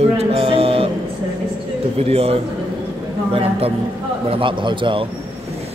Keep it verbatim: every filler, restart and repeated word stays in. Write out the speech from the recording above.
Uh, the video when I'm done, when I'm at the hotel.